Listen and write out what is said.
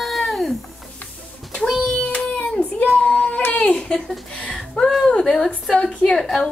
Twins! Yay! Woo! They look so cute. I